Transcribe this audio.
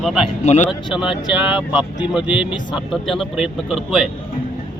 आहे. आरक्षणाच्या बाबतीमध्ये मी सातत्यानं प्रयत्न करतोय.